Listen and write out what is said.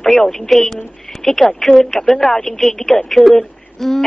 ประโยคจริง ๆ ที่เกิดขึ้นกับเรื่องราวจริง ๆ ที่เกิดขึ้น